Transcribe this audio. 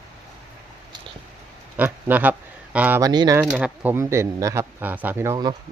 อ่ะนะครับวันนี้นะครับผมเด่นนะครับสามพี่น้องเนาะ